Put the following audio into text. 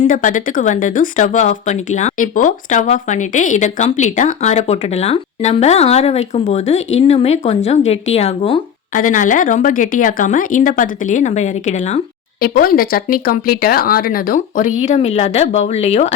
இந்த பதத்துக்கு வந்ததும் ஸ்டவ் ஆஃப் பண்ணிக்கலாம். இப்போ ஸ்டவ் ஆஃப் பண்ணிட்டு இதை கம்ப்ளீட்டாக ஆற போட்டுடலாம். நம்ம ஆற வைக்கும் போது இன்னுமே கொஞ்சம் கெட்டியாகும். அதனால ரொம்ப கெட்டியாக்காம இந்த பதத்திலேயே நம்ம இறக்கிடலாம். இப்போ இந்த சட்னி கம்ப்ளீட்டாக ஆறுனதும் ஒரு ஈரம் இல்லாத பவுல்லையோ